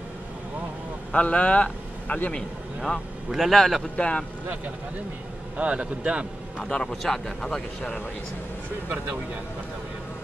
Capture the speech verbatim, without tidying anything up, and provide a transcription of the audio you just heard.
الله. هلا على اليمين آه ولا لا لقدام؟ لا كأنك على اليمين. آه لقدام على دار أبو سعدة، هذاك الشارع الرئيسي. شو البردويه يعني البردويه؟